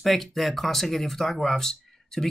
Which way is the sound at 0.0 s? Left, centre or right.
Centre.